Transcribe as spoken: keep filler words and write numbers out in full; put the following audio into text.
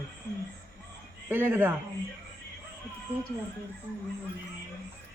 ம். வெளியே இருக்குதா? இப்போ பேச்சுவார்த்தை இருக்கா இல்லையா?